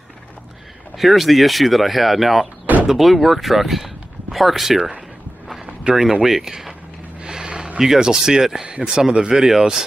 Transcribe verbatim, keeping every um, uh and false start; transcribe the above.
Here's the issue that I had. Now, the blue work truck parks here during the week. You guys will see it in some of the videos.